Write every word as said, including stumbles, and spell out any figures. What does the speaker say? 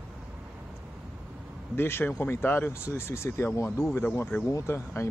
Deixa aí um comentário se, se você tem alguma dúvida, alguma pergunta aí.